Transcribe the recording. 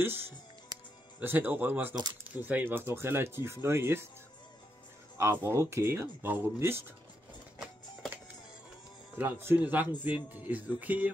Das scheint auch irgendwas noch zu sein, was noch relativ neu ist. Aber okay, warum nicht? Solange es schöne Sachen sind, ist es okay.